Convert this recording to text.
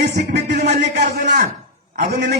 ಸಿಕ್ ಬಿದ್ದಿದ ಮಲ್ಲಿಕಾರ್ಜುನ, ಅದು ನಿನಗೆ.